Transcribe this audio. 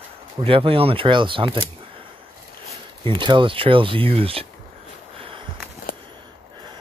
We're definitely on the trail of something. You can tell this trail's used.